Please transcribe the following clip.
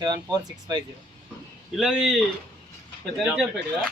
74650. ఇలాది పెద్ద నిజాంపేట కదా?